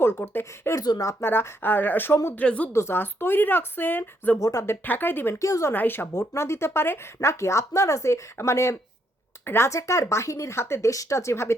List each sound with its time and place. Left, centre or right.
0.0 s speech: left
0.8 s speech: left
1.2 s speech: left
2.4 s a woman's voice: centre
2.7 s speech: left
4.4 s speech: left
4.6 s speech: left
5.4 s speech: left
5.7 s speech: left